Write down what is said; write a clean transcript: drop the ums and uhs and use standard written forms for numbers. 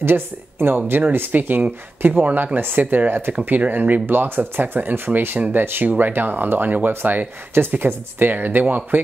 Just, you know, generally speaking, people are not going to sit there at their computer and read blocks of text and information that you write down on your website just because it's there. They want quick,